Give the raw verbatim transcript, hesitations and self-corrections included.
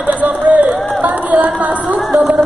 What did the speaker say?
Best of three. Panggilan masuk nomor.